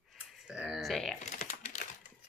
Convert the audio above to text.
Sì.